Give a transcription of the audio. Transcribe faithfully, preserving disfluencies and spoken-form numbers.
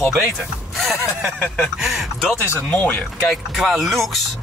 Wel beter. Dat is het mooie. Kijk, qua looks.